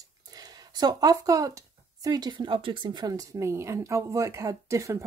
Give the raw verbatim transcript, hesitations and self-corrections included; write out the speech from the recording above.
So I've got three different objects in front of me and I'll work out different